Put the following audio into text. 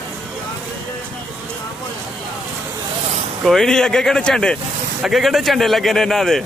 کوئی نہیں، اگے کیہڑے جھنڈے لگے نیں ایہناں دے۔